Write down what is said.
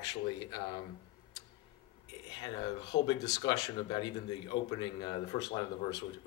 Actually had a whole big discussion about even the opening, the first line of the verse, which